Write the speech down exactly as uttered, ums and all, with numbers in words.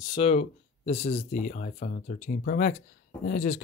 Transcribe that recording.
So this is the iPhone thirteen Pro Max, and I just